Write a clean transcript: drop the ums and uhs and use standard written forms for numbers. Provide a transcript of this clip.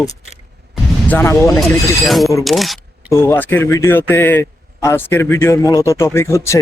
জানাবো, অনেক কিছু শেয়ার করব। তো আজকের ভিডিওর মূলত টপিক হচ্ছে।